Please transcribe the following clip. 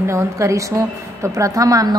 નોંધ કરીશું. તો પ્રથમ આમ.